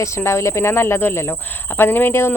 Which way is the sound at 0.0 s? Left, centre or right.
Left.